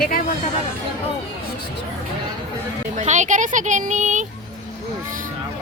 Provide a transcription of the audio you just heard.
काय बोलता? हाय करा सगळ्यांनी.